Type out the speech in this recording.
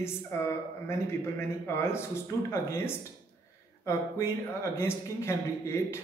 Many people, many earls who stood against King Henry VIII.